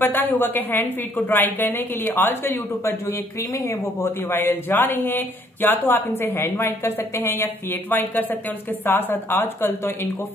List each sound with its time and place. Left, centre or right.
0.0 s speech: left